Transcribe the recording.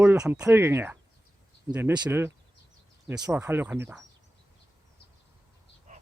한 8일경에 이제 매실을 수확하려고 합니다.